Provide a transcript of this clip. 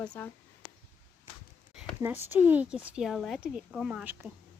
Коза. У нас ще є якісь фіолетові ромашки.